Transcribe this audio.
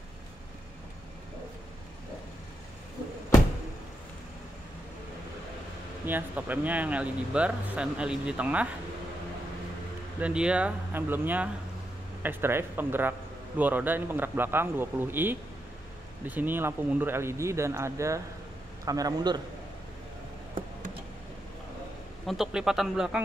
Ini ya stop lampnya yang LED bar, sen LED di tengah, dan dia emblemnya xDrive, penggerak dua roda, ini penggerak belakang 20i. Di sini lampu mundur LED dan ada kamera mundur. Untuk lipatan belakang